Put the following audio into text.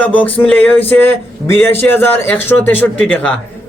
Box মিলে হয়েছে 82,163 টাকা।